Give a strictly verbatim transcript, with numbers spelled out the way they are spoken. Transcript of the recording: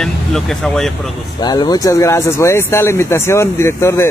Lo que Sahuayo produce. Vale, muchas gracias. Pues ahí está la invitación, director de,